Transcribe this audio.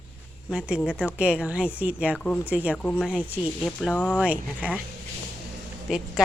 มาถึงก็เท่าแก่ก็ให้ฉีดยาคุมซื้อยาคุมมาให้ฉีดเรียบร้อยนะคะ เป็ดไก่